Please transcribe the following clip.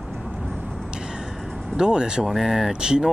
どうでしょうね。昨日。